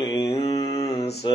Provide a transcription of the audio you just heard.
الإنسان.